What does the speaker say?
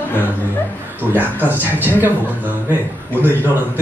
그다음에 또 약까지 잘 챙겨 먹은 다음에 오늘 일어났는데.